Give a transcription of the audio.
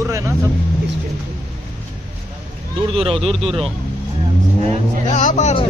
दूर रहना सब। दूर दूर रहो, दूर दूर रहो। आप आ रहे।